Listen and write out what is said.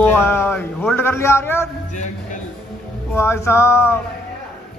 Hold कर लिया आर्यन। भाई साहब।